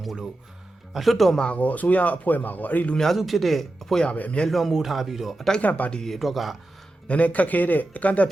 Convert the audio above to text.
မို့လို့လွှတ်တော်မှာကောအစိုးရအဖွဲ့မှာကောအဲ့ဒီလူများစုဖြစ်တဲ့အဖွဲ့ရပဲအမြဲလွှမ်းမိုးထားပြီးတော့အတိုက်ခံပါတီတွေအတွက်ကနည်းနည်းခက်ခဲတဲ့အကန့်အသတ်။